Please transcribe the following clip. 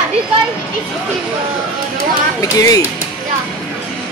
This guy, he eats Mikiri. Yeah.